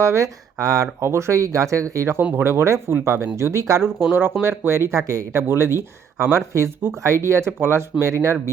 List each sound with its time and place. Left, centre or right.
0.0 s speech: right
1.0 s speech: right
4.1 s speech: right
5.4 s speech: right